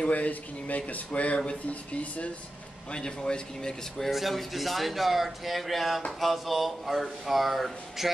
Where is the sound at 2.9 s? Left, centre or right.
Left.